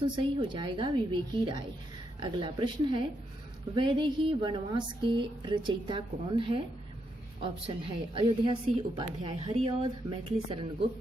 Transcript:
सही हो जाएगा विवेकी राय। अगला प्रश्न है, वैदेही वनवास के रचयिता कौन है? ऑप्शन है अयोध्या सिंह उपाध्याय हरिऔध, मैथिली शरण गुप्त,